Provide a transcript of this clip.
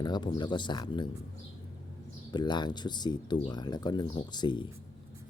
นะครับผมแล้วก็ 31 เป็นล่างชุด 4 ตัวแล้วก็ 164